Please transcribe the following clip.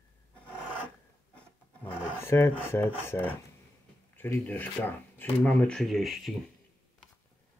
Mamy C, C, C, czyli dyszka, czyli mamy 30.